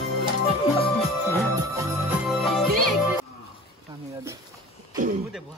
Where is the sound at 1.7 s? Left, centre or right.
Centre.